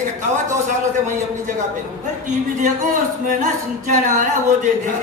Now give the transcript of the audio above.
रखा हुआ 2 सालों से वहीं अपनी जगह पे। टीवी देखो, उसमें ना सिंचन आ रहा, वो दे दे।